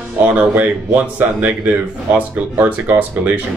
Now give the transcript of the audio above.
On our way once that negative Arctic oscillation.